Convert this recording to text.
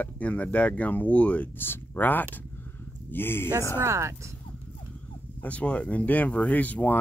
In the dadgum woods, right? Yeah. That's right. That's what, in Denver, he's